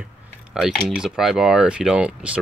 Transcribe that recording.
You can use a pry bar. If you don't, just a